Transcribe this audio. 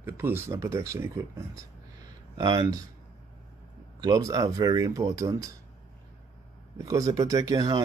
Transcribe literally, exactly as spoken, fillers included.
The personal protection equipment. And gloves are very important because they protect your hands.